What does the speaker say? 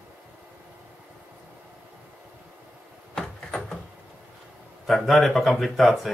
Так, далее по комплектации.